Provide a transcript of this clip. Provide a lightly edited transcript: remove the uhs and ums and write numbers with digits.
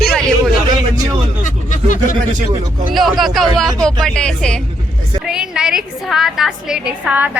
वाले बोलो. लोकल पंछी बोलो. लोक कौवा, पोपट ऐसे. ट्रेन डायरेक्ट 6 तास लेट आहे, 6 तास.